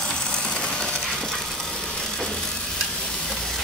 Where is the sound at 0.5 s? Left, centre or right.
Centre.